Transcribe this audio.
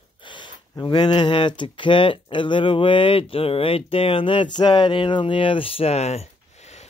I'm gonna have to cut a little wedge right there on that side and on the other side.